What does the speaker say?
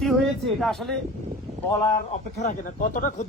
হয়েছে এটা আসলে বলার অপেক্ষা রাখে না, কতটা ক্ষতি।